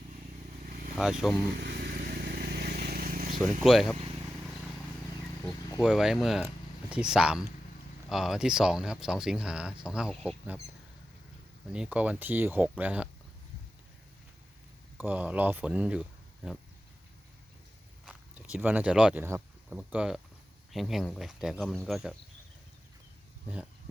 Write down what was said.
พาชม สวนกล้วยครับ ปลูกกล้วยไว้เมื่อวันที่3วันที่2นะครับ2สิงหา2566นะครับ วันนี้ก็วันที่6แล้วฮะ ก็รอฝนอยู่นะครับ แต่คิดว่าน่าจะรอดอยู่นะครับแต่มันก็แห้งๆไปแต่ก็มันก็จะนะฮะ